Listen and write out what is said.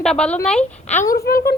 ভালো নাই? আঙুর ফল কোন?